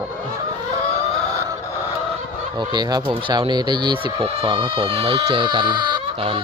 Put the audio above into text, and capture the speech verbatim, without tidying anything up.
โอเคครับผมเช้านี้ได้ ยี่สิบหก ฟองครับผมไว้เจอกันตอน